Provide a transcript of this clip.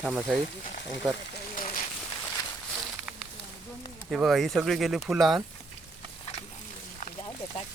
थांबा साई ओंकार. हे बघा, ही सगळी गेली फुलान.